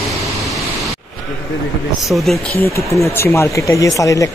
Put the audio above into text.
सो देखिए कितनी अच्छी मार्केट है। ये सारे।